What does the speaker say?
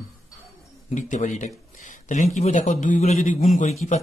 লিখতে পারি এটাকে। তাহলে কি বলে দেখো, দুইগুলো যদি গুণ করি কি পাচ্ছি?